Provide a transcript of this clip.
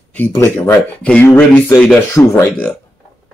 He blinking, right? Can you really say that's truth right there?